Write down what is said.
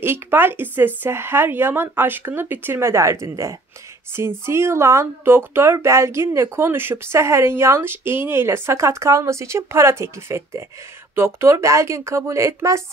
İkbal ise Seher Yaman aşkını bitirme derdinde. Sinsi yılan Doktor Belgin'le konuşup Seher'in yanlış iğne ile sakat kalması için para teklif etti. Doktor Belgin kabul etmezse